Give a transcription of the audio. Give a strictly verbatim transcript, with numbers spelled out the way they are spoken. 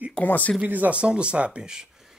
Com a civilização dos sapiens.